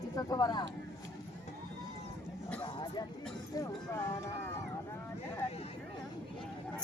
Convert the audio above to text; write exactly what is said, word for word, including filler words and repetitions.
तिथंच उभा राहा. राजा तिथं उभा राहा, राजा तिथं.